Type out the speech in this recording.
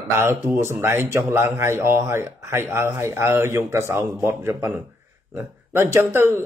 ដើរតួសម្ដែងចុះឡើងហៃអហៃហៃអើហៃអើយកតែសោងសបុតទៅប៉ុណ្ណឹងណា។ ដល់អញ្ចឹងទៅ។